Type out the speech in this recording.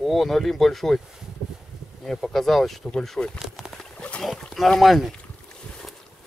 О, налим большой. Мне показалось, что большой. Ну, нормальный.